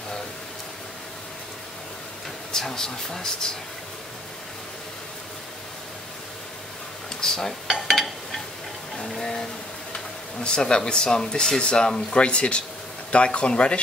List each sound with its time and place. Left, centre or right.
2.5 s speech: centre
7.2 s speech: centre
7.6 s speech: centre
9.1 s a sound: centre
10.4 s speech: centre